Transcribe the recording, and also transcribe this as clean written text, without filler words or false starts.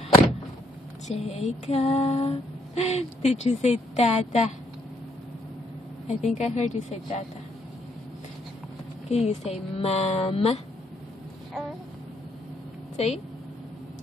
Jacob, did you say Dada? I think I heard you say Dada. Can you say Mama? Say it.